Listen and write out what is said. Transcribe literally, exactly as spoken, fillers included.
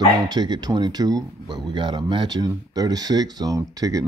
On ticket twenty-two, but we got a matching thirty-six on ticket.